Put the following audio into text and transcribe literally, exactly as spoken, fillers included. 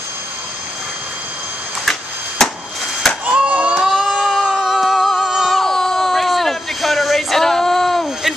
Oh! Raise it up, Dakota, raise it up. Oh. In